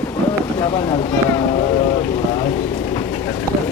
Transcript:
Persiapan yang kedua.